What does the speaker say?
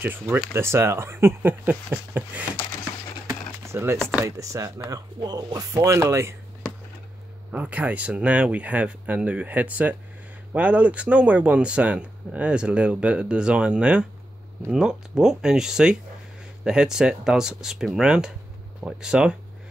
Just rip this out. So let's take this out now. Whoa, finally. Okay, so now we have a new headset. Wow, that looks nowhere Wonsan. There's a little bit of design there. Not well, and you see, the headset does spin round like so.